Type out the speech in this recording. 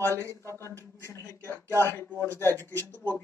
वाले हैं, इनका कंट्रीब्यूशन है क्या, क्या है towards the education, तो वो भी।